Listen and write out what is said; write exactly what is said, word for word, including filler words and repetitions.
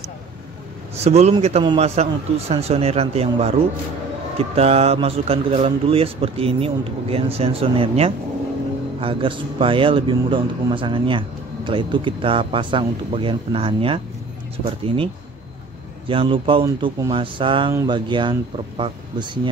Sebelum kita memasang untuk sansioner rantai yang baru, kita masukkan ke dalam dulu ya seperti ini untuk bagian sansionernya, agar supaya lebih mudah untuk pemasangannya. Setelah itu kita pasang untuk bagian penahannya seperti ini. Jangan lupa untuk memasang bagian perpak besinya.